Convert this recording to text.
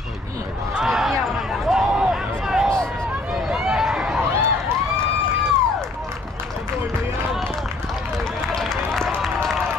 Yeah, when I'm watching.